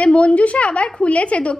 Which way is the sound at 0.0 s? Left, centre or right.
Left.